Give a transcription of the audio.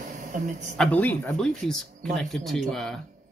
Amidst I believe he's connected to.